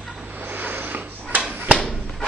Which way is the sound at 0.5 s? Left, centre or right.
Right.